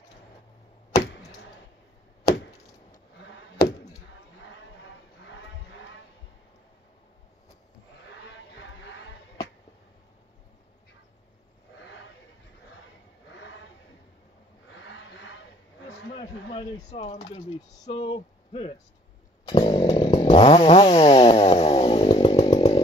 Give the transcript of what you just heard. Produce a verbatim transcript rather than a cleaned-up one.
This smashes my new saw, I'm gonna be so pissed.